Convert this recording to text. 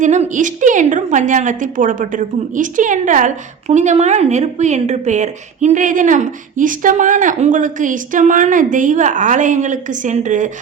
தினம் இஷ்டி என்றும் பஞ்சாங்கத்தில் போடப்பட்டிருக்கும். இஷ்டி என்றால் புனிதமான நெருப்பு என்று பெயர். இன்றைய தினம் உங்களுக்கு இஷ்டமான தெய்வ ஆலயங்களுக்கு சென்று